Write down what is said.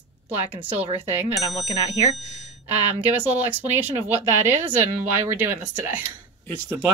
Black and silver thing that I'm looking at here. Give us a little explanation of what that is and why we're doing this today. It's the